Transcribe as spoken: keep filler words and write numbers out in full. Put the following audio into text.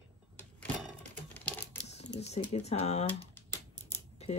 So just take your time.